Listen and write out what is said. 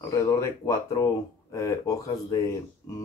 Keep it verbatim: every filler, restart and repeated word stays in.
Alrededor de cuatro eh, hojas de